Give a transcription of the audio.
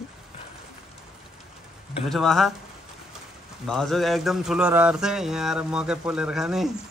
मिठो बाखा भाउजू एकदम ठुलो रहर थियो यहाँ आएर मकै पोलेर खाने।